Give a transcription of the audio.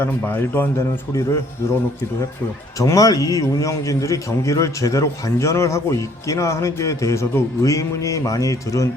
말도 안 되는 소리를 늘어놓기도 했고요. 정말 이 운영진들이 경기를 제대로 관전을 하고 있기나 하는지에 대해서도 의문이 많이 들은.